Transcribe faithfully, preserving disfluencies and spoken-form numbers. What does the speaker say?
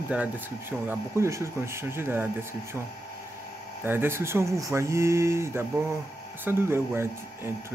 Dans la description, il y a beaucoup de choses qui ont changé dans la description. Dans la description, vous voyez d'abord, sans doute vous allez voir un truc.